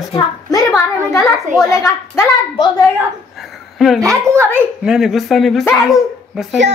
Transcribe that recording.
मेरे बारे में गलत बोलेगा, गलत बोलेगा, फेंकूंगा भाई। नहीं नहीं, गुस्सा नहीं, गुस्सा नहीं, गुस्सा नहीं।